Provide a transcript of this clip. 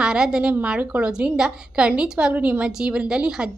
ಆರಾಧನೆ ಮಾಡಿಕೊಳ್ಳೋದ್ರಿಂದ ಖಂಡಿತವಾಗ್ಲೂ ನಿಮ್ಮ ಜೀವನದಲ್ಲಿ.